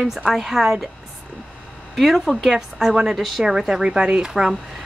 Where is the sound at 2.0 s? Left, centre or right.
Centre.